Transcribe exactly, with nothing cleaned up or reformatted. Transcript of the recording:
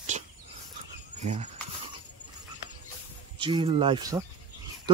यहाँ chill life छ।